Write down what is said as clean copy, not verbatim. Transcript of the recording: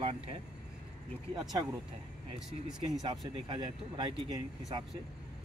Plant है जो कि अच्छा ग्रोथ है। इसके हिसाब से देखा जाए तो वैरायटी के हिसाब से।